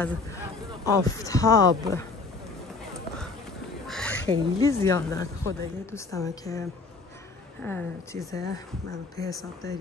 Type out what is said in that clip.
از آفتاب خیلی زیادن. خدایی دوستمه که چیزه مربوط به حسابداری.